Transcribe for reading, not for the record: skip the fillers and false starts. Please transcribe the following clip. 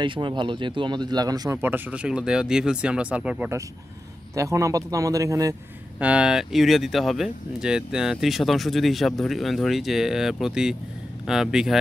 এই সময় ভালো, যেহেতু আমাদের লাগানোর সময় পটাশ টটাশ এগুলো দিয়ে ফেলছি আমরা, সালফার পটাশ। তো এখন আপাতত আমাদের এখানে ইউরিয়া দিতে হবে, যে 30% যদি হিসাব ধরি যে প্রতি বিঘায়।